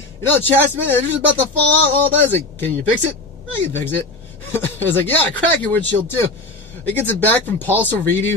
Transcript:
You know, Chad Smith, it's just about to fall out. All that. I was like, can you fix it? I can fix it. I was like, yeah, I crack your windshield too. He gets it back from Paul Sorvino,